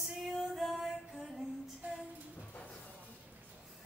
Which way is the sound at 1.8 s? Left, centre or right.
Right.